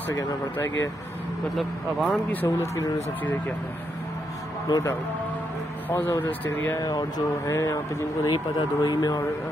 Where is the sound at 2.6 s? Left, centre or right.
Left.